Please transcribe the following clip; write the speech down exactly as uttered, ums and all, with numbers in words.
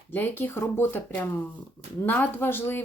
Для яких робота прям надважлива.